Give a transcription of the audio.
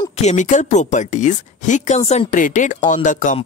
Chemical properties, he concentrated on the